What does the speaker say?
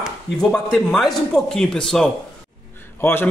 E vou bater mais um pouquinho, pessoal. Ó, já